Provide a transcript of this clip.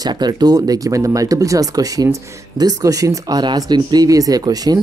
Chapter 2, they given the multiple choice questions. These questions are asked in previous year questions.